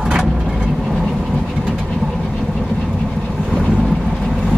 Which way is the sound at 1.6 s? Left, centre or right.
Centre.